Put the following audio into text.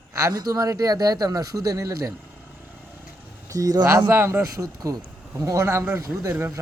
আমি তোমার এটা দেখাইতাম না, সুদে নিলে দেন। কি রকম রাজা আমরা সুদখোর, মন আমরা সুদের ব্যবসা।